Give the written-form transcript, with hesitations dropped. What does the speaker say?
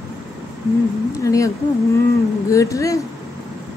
ᱟᱹᱰᱤ ᱜᱩᱰ ᱨᱮ।